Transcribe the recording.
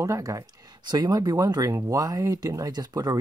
That guy. So you might be wondering, why didn't I just put a